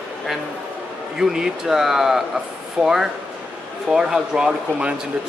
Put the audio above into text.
And you need four hydraulic commands in the